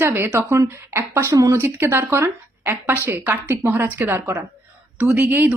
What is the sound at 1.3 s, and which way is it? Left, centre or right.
Speech, right.